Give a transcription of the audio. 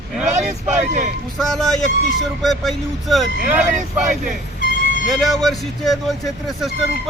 मिळालीच पाहिजे. उसाला 3100 रुपये पहिली उचल मिळालीच पाहिजे. गेल्या वर्षीचे 263 रुपये.